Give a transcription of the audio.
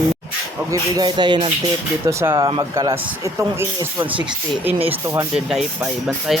Magbibigay tayo ng tip dito sa Magkalas. Itong NS160, NS200 na FI, bantayan.